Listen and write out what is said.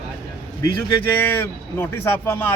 બીજું કે જે નોટિસ આપવામાં